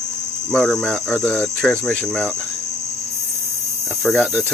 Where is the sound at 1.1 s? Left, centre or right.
Left.